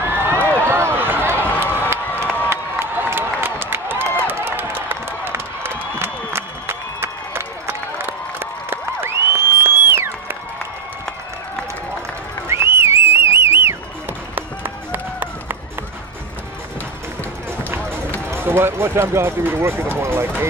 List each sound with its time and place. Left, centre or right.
0.0 s run: right
1.6 s crowd: right
12.4 s a sound: right
14.3 s run: right
18.3 s speech: right